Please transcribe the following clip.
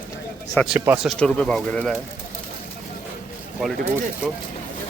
765 रुपये भाव गेलेला आहे. क्वालिटी बघू शकतो.